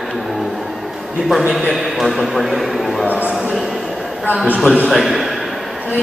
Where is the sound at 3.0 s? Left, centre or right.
Right.